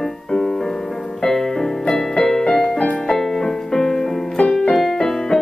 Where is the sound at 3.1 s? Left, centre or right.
Centre.